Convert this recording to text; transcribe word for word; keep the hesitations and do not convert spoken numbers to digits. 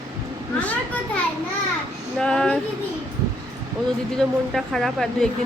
আমার কোথায় না? না, অনু দিদিরও মনটা খারাপ, আর দু একদিন।